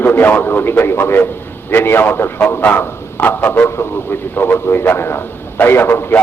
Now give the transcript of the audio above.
নিয়ামতের অধিকারী হবে, যে নিয়ামতের সন্ধান আত্মা দর্শক লোক ব্যতীত অপর কেউই জানে না। তাই এখন কি?